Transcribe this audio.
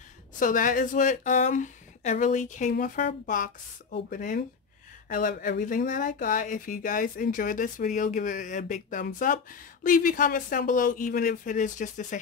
So that is what Everlea came with her box opening. I love everything that I got. If you guys enjoyed this video, give it a big thumbs up. Leave your comments down below, even if it is just to say